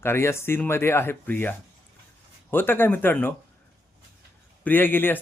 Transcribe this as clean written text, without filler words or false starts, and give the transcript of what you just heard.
कारण या सीनमध्ये आहे प्रिया. होतं काय मित्रांनो, प्रिया गेली.